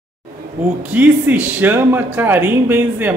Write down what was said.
O que se chama Karim Benzema?